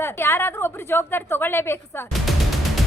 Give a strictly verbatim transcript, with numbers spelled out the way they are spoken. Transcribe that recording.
ಯಾರಾದ್ರೂ ಒಬ್ರು ಜವಾಬ್ದಾರಿ ತಗೊಳ್ಳೇಬೇಕು ಸರ್.